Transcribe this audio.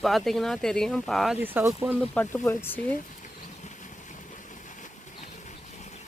பார்த்தீங்கன்னா தெரியும், பாதி சவுக்கு வந்து பட்டு போயிடுச்சு.